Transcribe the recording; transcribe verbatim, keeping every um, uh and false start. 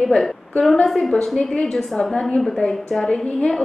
केवल कोरोना से बचने के लिए जो सावधानियां बताई जा रही हैं।